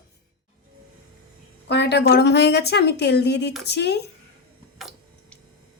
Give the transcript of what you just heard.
কড়াইটা গরম হয়ে গেছে, আমি তেল দিয়ে দিচ্ছি।